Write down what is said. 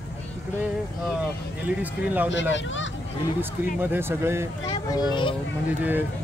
तिकडे LED screen लावलेला आहे. LED स्क्रीनमध्ये सगळे म्हणजे जे